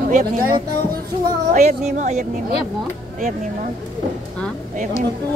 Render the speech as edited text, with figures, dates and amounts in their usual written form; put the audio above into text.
Uyab nimo. Uyab nimo, uyab nimo. Uyab mo? Uyab nimo. Ha? Uyab nimo.